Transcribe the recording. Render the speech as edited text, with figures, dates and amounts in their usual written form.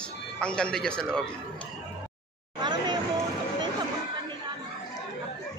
Ang ganda dyan sa loob. Parang may umuusok din sa bulkan nila.